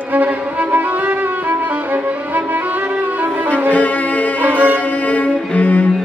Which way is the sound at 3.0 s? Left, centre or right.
Right.